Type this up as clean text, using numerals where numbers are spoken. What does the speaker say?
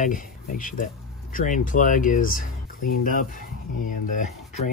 Make sure that drain plug is cleaned up and the drain.